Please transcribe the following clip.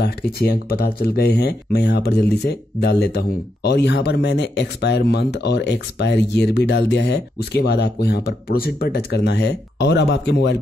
Last के 6 अंक पता चल गए हैं, मैं यहाँ पर जल्दी से डाल लेता हूँ। और यहाँ पर मैंने एक्सपायर मंथ और एक्सपायर ईयर भी डाल दिया है। उसके बाद आपको यहाँ पर प्रोसीड पर टच करना है और अब आपके मोबाइल।